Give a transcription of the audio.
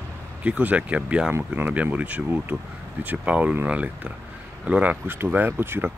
Che cos'è che abbiamo che non abbiamo ricevuto? Dice Paolo in una lettera. Allora questo verbo ci racconta.